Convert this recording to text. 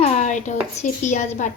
আর এটা হচ্ছে পেঁয়াজ বাটা।